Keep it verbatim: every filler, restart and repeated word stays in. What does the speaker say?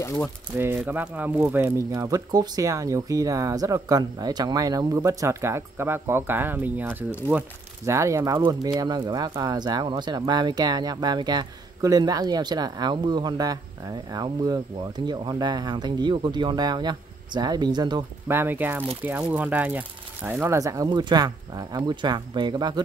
Luôn về các bác mua về mình vứt cốp xe nhiều khi là rất là cần. Đấy, chẳng may nó mưa bất chợt cái các bác có cái là mình sử dụng luôn. Giá thì em báo luôn, bên em đang gửi bác giá của nó sẽ là ba mươi k nhá, ba mươi k. Cứ lên mã thì em sẽ là áo mưa Honda. Đấy, áo mưa của thương hiệu Honda, hàng thanh lý của công ty Honda nhá. Giá thì bình dân thôi, ba mươi k một cái áo mưa Honda nha. Đấy, nó là dạng áo mưa choàng. Đấy, áo mưa choàng về các bác vứt.